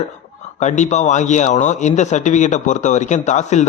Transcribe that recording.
கண்டிப்பாக வாங்கியே ஆகணும். இந்த சர்டிஃபிகேட்டை பொறுத்த வரைக்கும் தாசில்தார்.